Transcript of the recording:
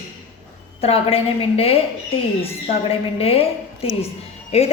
ત્રગડે ને મીંડે 30, તગડે મીંડે 30. એવી રીતે.